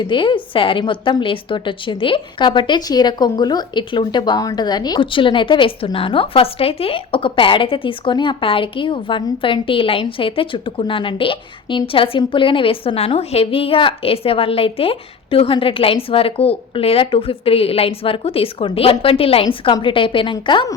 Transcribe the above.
ఇది శారీ మొత్తం లేస్ తోటి వచ్చింది కాబట్టి చీర కొంగులు ఇట్లా ఉంటే బాగుంటుందని కుచ్చులను అయితే వేస్తున్నాను. ఫస్ట్ అయితే ఒక ప్యాడ్ అయితే తీసుకొని ఆ ప్యాడ్కి 120 లైన్స్ అయితే చుట్టుకున్నానండి. నేను చాలా సింపుల్గానే వేస్తున్నాను. హెవీగా వేసే వాళ్ళైతే 200 లైన్స్ వరకు లేదా 250 లైన్స్ వరకు తీసుకోండి. 120 లైన్స్ కంప్లీట్ అయిపోయాక.